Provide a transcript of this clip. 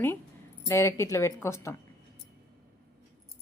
Direct ఇట్లా పెట్టుకొస్తాం.